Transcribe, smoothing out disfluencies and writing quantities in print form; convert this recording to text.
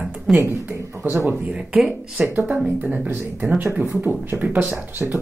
Neghi il tempo. Cosa vuol dire? Che sei totalmente nel presente, non c'è più il futuro, non c'è più il passato, sei totalmente